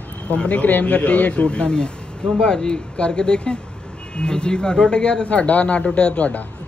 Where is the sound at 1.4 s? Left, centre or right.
Left.